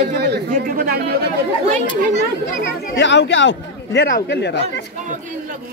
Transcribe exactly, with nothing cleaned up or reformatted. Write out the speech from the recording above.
ए आऊ के आऊ, लिएर आऊ के लिएर आऊ।